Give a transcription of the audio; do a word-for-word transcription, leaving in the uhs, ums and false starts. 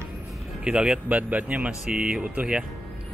Kita lihat bad-badnya masih utuh ya.